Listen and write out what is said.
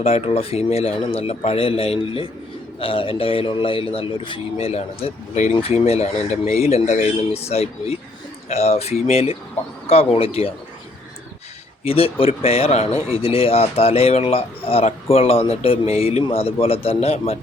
ആയിട്ടുള്ള ഫീമെയിലാണ്. നല്ല പഴയ ലൈനിൽ എന്റെ കയ്യിലുള്ളതിൽ നല്ലൊരു ഫീമെയിലാണിത്. ബ്രീഡിങ് ഫീമെയിലാണ്. എന്റെ മെയിൽ എന്റെ കയ്യിൽ നിന്ന് മിസ്സായിപ്പോയി. ഫീമെയിൽ പക്കാ ക്വാളിറ്റിയാണ്. ഇത് ഒരു പെയറാണ്. ഇതിൽ ആ തലവെള്ള റക്ക് വെള്ള വന്നിട്ട് മെയിലും അതുപോലെ തന്നെ.